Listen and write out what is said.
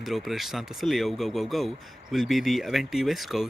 Prasanta Sileo Go Go Go will be the Avanti West Coast.